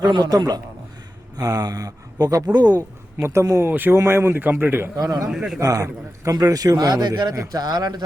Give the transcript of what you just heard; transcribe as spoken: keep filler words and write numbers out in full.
ఇక్కడ మొత్తంలో ఆ, ఒకప్పుడు మొత్తము శివమయం ఉంది కంప్లీట్గా. కంప్లీట్ శివమయం ఉంది. దగ్గర అయితే చాలా అంటే.